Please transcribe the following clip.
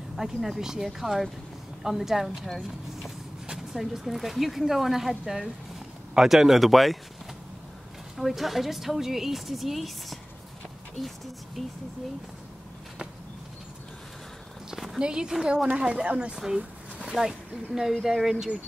I can never see a carb on the downturn. So I'm just going to go. You can go on ahead though. I don't know the way. Oh, I just told you, east is yeast. East is yeast. No, you can go on ahead, honestly. Like, no, they're injured.